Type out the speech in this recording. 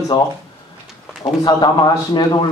공사 담화하심에도.